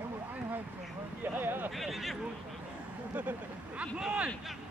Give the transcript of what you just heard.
Ja, ja. Abholen!